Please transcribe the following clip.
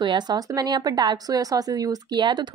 Soya sauce. तो मैंने यहाँ पर dark soya sauce use किया है, तो।